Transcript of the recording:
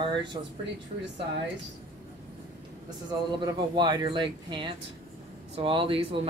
Large, so it's pretty true to size. This is a little bit of a wider leg pant. So all these will